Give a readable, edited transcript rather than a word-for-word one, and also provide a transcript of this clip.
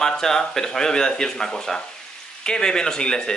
Marcha, pero se me había olvidado deciros una cosa. ¿Qué beben los ingleses?